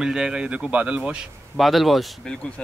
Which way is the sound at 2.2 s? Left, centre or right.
Centre.